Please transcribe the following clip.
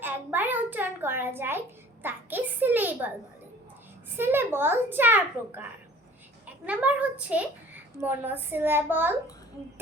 একবারে উচ্চারণ করা যায় তাকে সিলেবল বলে। সিলেবল চার প্রকার। এক নম্বর হচ্ছে মনোসিলেবল।